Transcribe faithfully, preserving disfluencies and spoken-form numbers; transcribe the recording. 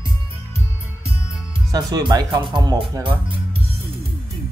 Sansui bảy không không một nha các bác.